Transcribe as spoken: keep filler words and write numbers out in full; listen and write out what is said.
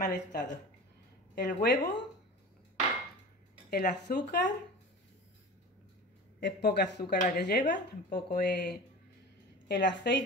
Mal estado. El huevo, el azúcar, es poca azúcar la que lleva, tampoco es el aceite.